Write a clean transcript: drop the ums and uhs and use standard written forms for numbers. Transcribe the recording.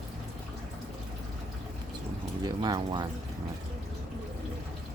06เยอะมากเมื่อวานนะ